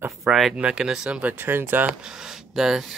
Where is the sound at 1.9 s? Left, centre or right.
Centre.